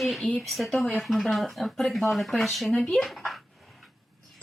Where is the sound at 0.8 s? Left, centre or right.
Centre.